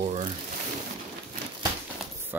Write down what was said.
4, 5.